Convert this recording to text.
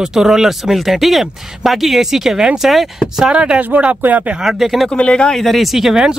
दोस्तों, रोलर्स मिलते हैं, ठीक है। बाकी एसी के वेंट्स है, सारा डैशबोर्ड आपको यहाँ पे हार्ड देखने को मिलेगा। इधर एसी के वेंट्स।